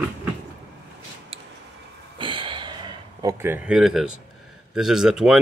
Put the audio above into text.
Okay, here it is. This is the